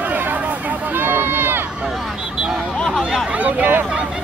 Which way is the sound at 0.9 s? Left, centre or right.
Right.